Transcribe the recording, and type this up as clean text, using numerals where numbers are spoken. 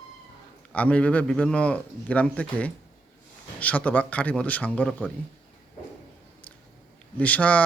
আমি এইভাবে বিভিন্ন গ্রাম থেকে শতভাগ খাঁটি মধু সংগ্রহ করি। বিশাল।